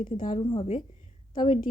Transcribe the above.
খেতে দারুণ হবে। তবে।